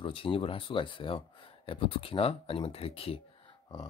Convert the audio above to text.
진입을 할 수가 있어요. F2키나 아니면 del키.